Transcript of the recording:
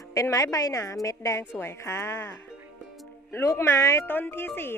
เป็นไม้ใบหนาเม็ดแดงสวยค่ะ ลูกไม้ต้นที่